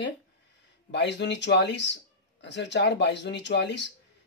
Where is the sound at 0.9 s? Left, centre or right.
Left.